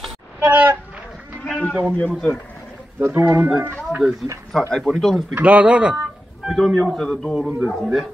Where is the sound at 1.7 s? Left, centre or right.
Right.